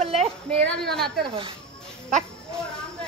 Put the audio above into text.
मेरा भी बनाते रहो।